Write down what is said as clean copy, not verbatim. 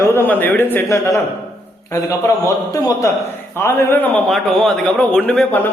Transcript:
கௌதம் அந்த எவிடன்ஸ் என்னன்னா அதுக்கப்புறம் மொத்த ஆளுங்களும் நம்ம மாட்டோம். அதுக்கப்புறம் ஒண்ணுமே பண்ண.